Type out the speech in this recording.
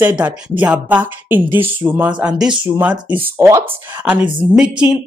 Said that they are back in this romance, and this romance is hot and is making